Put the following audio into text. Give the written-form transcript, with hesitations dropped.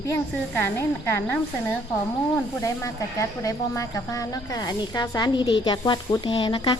เพียงสื่อการในการนำเสนอข้อมูล ผู้ใดมากกะจัดผู้ใดบ่มากกะพานเนาะค่ะ อันนี้ข่าวสารดีๆจากวัดกุดแฮนะคะ